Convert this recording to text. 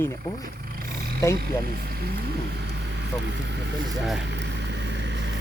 เนี่ยโอ้ย Thank you นี่ ส้มสุดๆเลยนี่จ้ะ